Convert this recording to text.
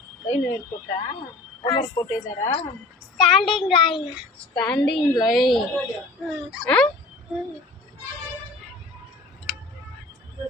Line ಹೇಳ್ಕೊಟ್ರಾ? Homework ಕೊಟ್ಟಿದ್ದಾರಾ? Standing line. Standing line. ಹಾಂ.